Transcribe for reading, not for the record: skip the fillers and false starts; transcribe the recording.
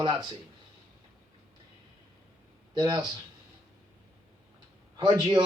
Polacy. Teraz chodzi o